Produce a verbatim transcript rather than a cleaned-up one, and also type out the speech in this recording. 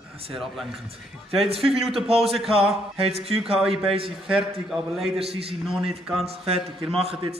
Sehr ablenkend. Sie haben jetzt fünf Minuten Pause gehabt, haben das Gefühl gehabt, eure Beine sind fertig, aber leider sind sie noch nicht ganz fertig. Ihr macht jetzt